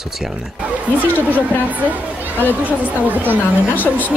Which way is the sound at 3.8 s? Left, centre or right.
Left.